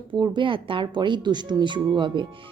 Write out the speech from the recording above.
পড়বে আর তারপরেই দুষ্টুমি শুরু হবে।